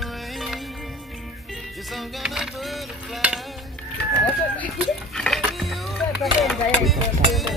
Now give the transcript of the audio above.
You're some kind of butterfly.